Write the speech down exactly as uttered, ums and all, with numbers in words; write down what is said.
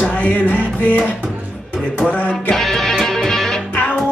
I ain't happy with what I got. I